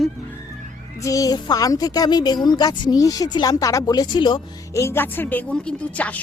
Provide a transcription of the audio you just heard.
যে ফার্ম থেকে আমি বেগুন গাছ নিয়ে এসেছিলাম, তারা বলেছিল এই গাছের বেগুন কিন্তু 400।